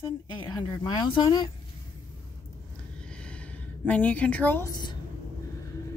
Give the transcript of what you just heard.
800 miles on it. Menu controls.